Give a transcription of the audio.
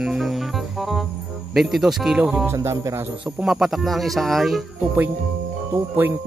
22 kilo yung 100 piraso. So pumapatak na ang isa ay 2.2.